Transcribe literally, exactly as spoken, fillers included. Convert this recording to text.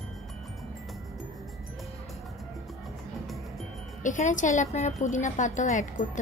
এখানে চাইলে আপনারা পুদিনা পাতাও অ্যাড করতে।